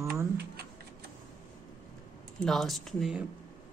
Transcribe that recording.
Last name.